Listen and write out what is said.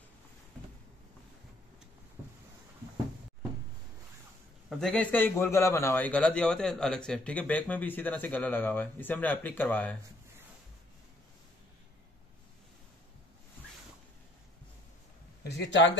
अब देखें इसका ये गोल गला बना हुआ है, ये गला दिया हुआ था अलग से, ठीक है। बैक में भी इसी तरह से गला लगा हुआ है, इसे हमने एप्लिक करवाया है। इसके चाक।